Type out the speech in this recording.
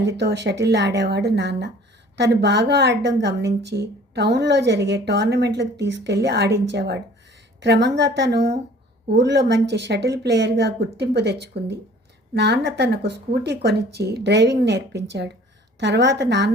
తల్లితో షటిల్ ఆడేవాడు నాన్న. తను బాగా ఆడడం గమనించి టౌన్లో జరిగే టోర్నమెంట్లకు తీసుకెళ్ళి ఆడించేవాడు. క్రమంగా తను ఊర్లో మంచి షటిల్ ప్లేయర్గా గుర్తింపు తెచ్చుకుంది. నాన్న తనకు స్కూటీ కొనిచ్చి డ్రైవింగ్ నేర్పించాడు. తర్వాత నాన్న.